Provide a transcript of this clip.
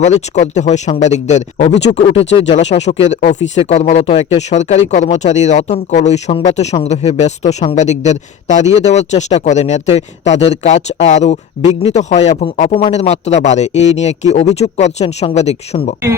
Coverage করতে হয় সাংবাদিকদের। অভিযোগ উঠেছে, জেলাশাসকের অফিসে কর্মরত এক সরকারি কর্মচারী রতন কলই সংবাদ সংগ্রহে ব্যস্ত সাংবাদিকদের তাড়িয়ে দেওয়ার চেষ্টা করেন। এতে তাদের কাজ আরও বিঘ্নিত হয় এবং অপমানের মাত্রা বাড়ে। এই নিয়ে কি অভিযোগ করছেন সাংবাদিক, শুনব।